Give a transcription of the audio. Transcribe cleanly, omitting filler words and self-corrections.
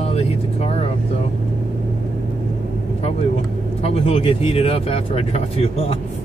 They heat the car up though. Probably will get heated up after I drop you off.